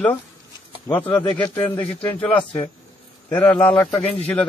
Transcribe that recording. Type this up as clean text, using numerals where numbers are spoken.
গর্তটা দেখে ট্রেন দেখি ট্রেন চলে আসছে, এরা লাল একটা গেঞ্জি ছিল।